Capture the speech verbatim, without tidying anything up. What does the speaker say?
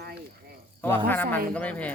เพราะว่าค่าน้ำมันมันก็ไม่แพง